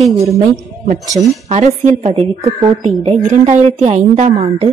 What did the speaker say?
உரிமை மற்றும் அரசியல் பதவிக்கு போட்டியிட 2005ஆம் ஆண்டு.